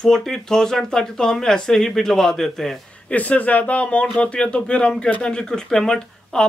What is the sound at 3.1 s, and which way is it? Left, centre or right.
Speech, left.